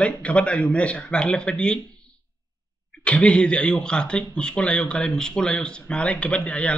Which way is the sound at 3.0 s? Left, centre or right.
Centre.